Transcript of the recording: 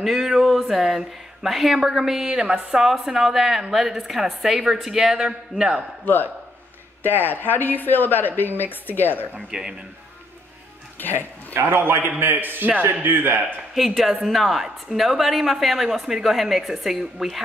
Noodles and my hamburger meat and my sauce and all that, and let it just kind of savor together. No, look, Dad, how do you feel about it being mixed together? I'm gaming. Okay. I don't like it mixed. She shouldn't do that. He does not. Nobody in my family wants me to go ahead and mix it, so we